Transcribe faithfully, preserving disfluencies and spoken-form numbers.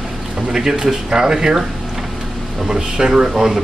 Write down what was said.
I'm gonna get this out of here. I'm gonna center it on the